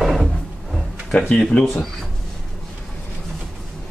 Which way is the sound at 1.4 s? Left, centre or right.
Centre.